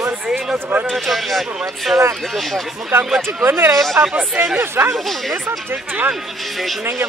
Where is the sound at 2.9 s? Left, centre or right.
Right.